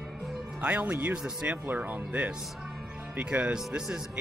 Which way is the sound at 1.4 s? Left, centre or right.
Right.